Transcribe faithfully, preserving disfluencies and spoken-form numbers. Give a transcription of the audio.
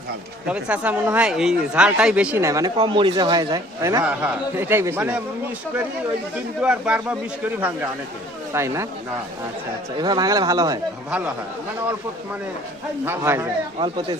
তবে চাচা মনে হয় এই ঝালটাই বেশি নেয়, মানে কম মরিচে হয়ে যায়, তাই না? হ্যাঁ, হ্যাঁ। মানে এটাই বেশি নেয়। মিশ করি ওই বিন্দু আর বারবার মিশ করি ভাঙে অনেকে। তাই না? না। আচ্ছা আচ্ছা, এভাবে ভাঙালে ভালো হয়। ভালো হয়, মানে অল্প মানে ঝাল হয় যায় অল্পতে।